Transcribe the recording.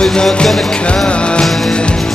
Not gonna cry.